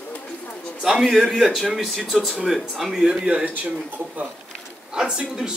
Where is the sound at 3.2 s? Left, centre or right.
Right.